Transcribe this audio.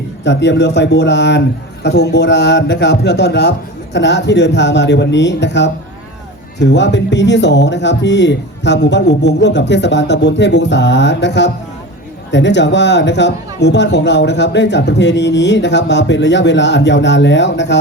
จะเตรียมเรือไฟโบราณ กระทงโบราณนะครับ เพื่อต้อนรับคณะที่เดินทางมาในวันนี้นะครับ ถือว่าเป็นปีที่2นะครับที่ทางหมู่บ้านอู่บุงร่วมกับเทศบาลตำบลเทพวงศานะครับ แต่เนื่องจากว่านะครับหมู่บ้านของเรานะครับได้จัดประเพณีนี้นะครับมาเป็นระยะเวลาอันยาวนานแล้วนะครับ